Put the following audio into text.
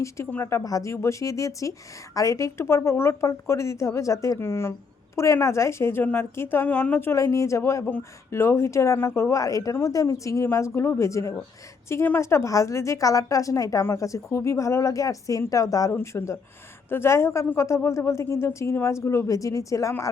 মিষ্টি কুমড়াটা ভাজিও বসিয়ে দিয়েছি। আর এটা একটু পরপর উলট পালট করে দিতে হবে যাতে পুড়ে না যায়, সেই জন্য আর কি। তো আমি অন্য চুলায় নিয়ে যাব এবং লো হিটে রান্না করব। আর এটার মধ্যে আমি চিংড়ি মাছগুলোও ভেজে নেব। চিংড়ি মাছটা ভাজলে যে কালারটা আসে না, এটা আমার কাছে খুবই ভালো লাগে আর সেন্টটাও দারুণ সুন্দর। তো যাই হোক, আমি কথা বলতে বলতে কিন্তু চিংড়ি মাছগুলো ভেজে নিচ্ছিলাম। আর